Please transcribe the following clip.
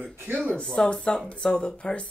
The killer part. So the person.